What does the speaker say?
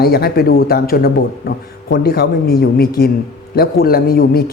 อยากให้ไปดูตามชนบทเนาะคนที่เขาไม่มีอยู่มีกิน แล้วคุณล่ะมีอยู่มี